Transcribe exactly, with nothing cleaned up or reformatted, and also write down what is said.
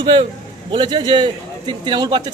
বলেছে যে তৃ- তৃণমূল পাচ্ছে।